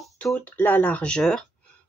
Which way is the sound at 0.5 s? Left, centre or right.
Left.